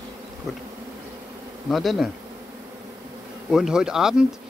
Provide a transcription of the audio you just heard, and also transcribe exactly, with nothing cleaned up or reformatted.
Gut. Na denn. Und heute Abend